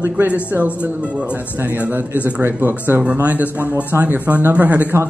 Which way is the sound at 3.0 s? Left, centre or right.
Right.